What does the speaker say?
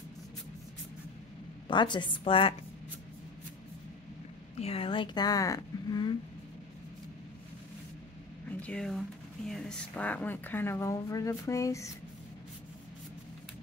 Lots of splat. Yeah, I like that. Mm-hmm. I do. Yeah, the splat went kind of over the place.